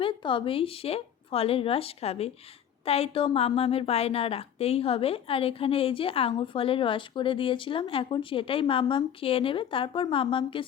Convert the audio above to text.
তবেই সে ফলের রস খাবে। তাই তো মাম্মামের বায়না রাখতেই হবে। আর এখানে এই যে আঙুর ফলের রস করে দিয়েছিলাম, এখন সেটাই মাম্মাম খেয়ে নেবে। তারপর মাম্মামকে।